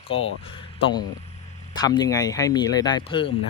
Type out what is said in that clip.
ก็ต้อง ทำยังไงให้มีรายได้เพิ่มนะ